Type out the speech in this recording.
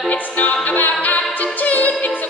It's not about aptitude, it's